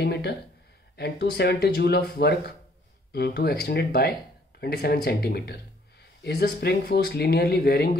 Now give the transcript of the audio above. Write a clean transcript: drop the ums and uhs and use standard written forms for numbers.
And 270 joule of work to extend it by 27 centimeter. Is the spring force linearly varying?